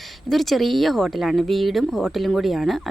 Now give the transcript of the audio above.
ഇതൊരു ചെറിയ ഹോട്ടലാണ്, വീടും ഹോട്ടലും കൂടിയാണ്.